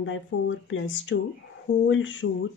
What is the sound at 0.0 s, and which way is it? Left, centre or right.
A woman's voice, left.